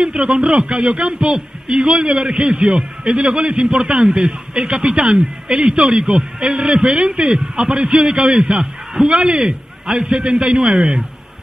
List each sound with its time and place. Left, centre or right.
0.0 s speech: centre
2.8 s a man's voice: centre